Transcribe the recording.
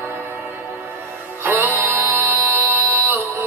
Oh.